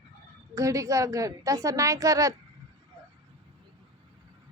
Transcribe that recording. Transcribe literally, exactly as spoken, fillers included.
घडी कर घ तसं नाही करत.